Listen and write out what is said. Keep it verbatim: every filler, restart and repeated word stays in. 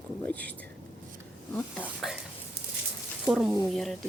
Бачите? Отак. Формує.